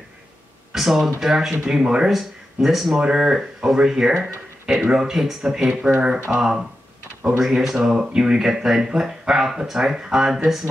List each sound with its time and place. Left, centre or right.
0.7 s speech: centre
1.7 s a sound: centre
2.0 s speech: centre
3.0 s speech: centre
6.0 s a sound: right
7.3 s speech: centre